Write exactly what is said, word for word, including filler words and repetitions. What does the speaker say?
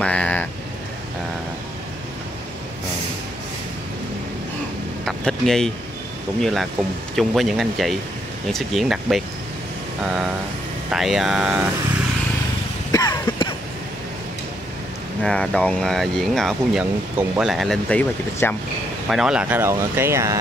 Mà à, à, tập thích nghi cũng như là cùng chung với những anh chị những sức diễn đặc biệt à, tại à, à, đoàn diễn ở Phú Nhuận cùng với lại anh Linh Tý và chị Bích Trâm. Phải nói là cái đoàn cái.